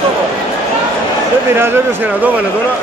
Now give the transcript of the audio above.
Δεν πειράζει, όποιος και να το έβαλε τώρα.